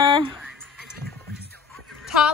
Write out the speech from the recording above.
Tall.